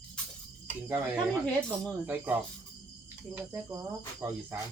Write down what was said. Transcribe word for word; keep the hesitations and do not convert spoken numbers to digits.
กินก็ไป ถ้ามีเพชรบ่มือ ไส้กรอก กินกับไส้กรอก ไส้กรอกอีสาน